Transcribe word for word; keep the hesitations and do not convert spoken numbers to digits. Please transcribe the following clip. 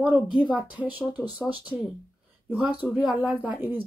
Want to give attention to such thing, you have to realize that it is.